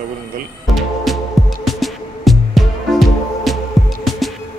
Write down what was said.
தவிருங்கள்.